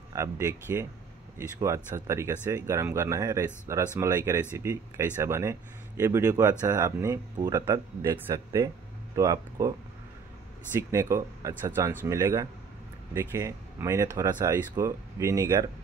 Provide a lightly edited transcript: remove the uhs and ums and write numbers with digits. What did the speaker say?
अब देखिए इसको अच्छा तरीके से गर्म करना है। रसमलाई का रेसिपी कैसा बने, ये वीडियो को अच्छा आपने पूरा तक देख सकते तो आपको सीखने को अच्छा चांस मिलेगा। देखिए मैंने थोड़ा सा इसको विनेगर।